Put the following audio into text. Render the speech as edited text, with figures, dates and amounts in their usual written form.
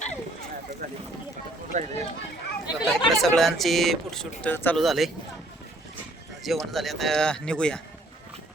आता इकडे सगळ्यांची फोटोशूट चालू झाले. जेवण झाले, आता निघूया.